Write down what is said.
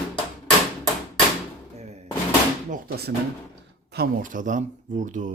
Evet. Noktasını tam ortadan vurdu.